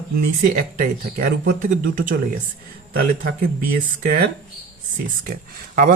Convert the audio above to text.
নিচে একটাই থাকে, আর উপর থেকে দুটো চলে গেছে, তাহলে থাকে B square C square. আবার।